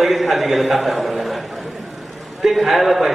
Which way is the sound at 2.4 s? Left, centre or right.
Centre.